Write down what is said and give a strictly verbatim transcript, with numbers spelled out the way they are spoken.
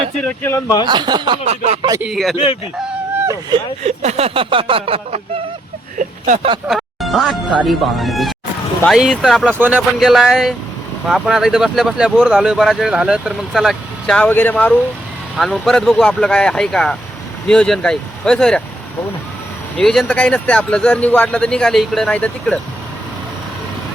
चिरा केला आणि भांग. बेबी. ताई, तर आपला सोन्या पण गेलाय. मग आपण आता इथं बसल्या बसल्या बोर झालोय, बराच वेळ झालं. तर मग चला, चहा वगैरे मारू आणि मग परत बघू आपलं काय आहे का नियोजन काही. होय सोयऱ्या? बघू ना. नियोजन तर काही नसते आपलं. जर निघू वाटलं तर निघाले इकडं, नाही तर तिकडं.